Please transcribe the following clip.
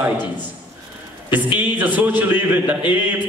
Societies. This is a social event that aims